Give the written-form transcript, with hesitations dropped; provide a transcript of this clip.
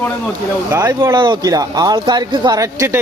കായ് പോണ നോക്കില്ല. ആൾക്കാർക്ക് കറക്റ്റ്.